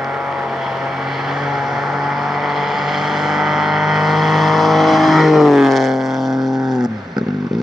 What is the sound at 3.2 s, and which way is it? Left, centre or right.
Vehicle, centre.